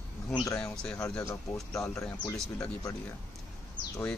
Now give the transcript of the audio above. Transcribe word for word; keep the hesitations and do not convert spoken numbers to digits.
ढूंढ रहे हैं उसे, हर जगह पोस्ट डाल रहे हैं, पुलिस भी लगी पड़ी है। तो एक।